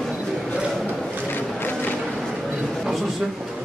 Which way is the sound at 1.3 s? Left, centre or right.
Left.